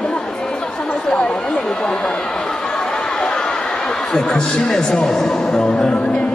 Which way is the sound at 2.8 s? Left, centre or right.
Centre.